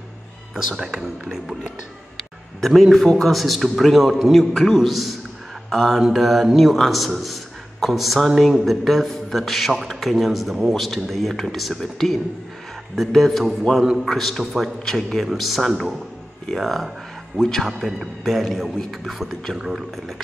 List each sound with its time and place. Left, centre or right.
0.7 s speech: centre
2.6 s a man's voice: centre
5.7 s mantra: centre
5.9 s a man's voice: centre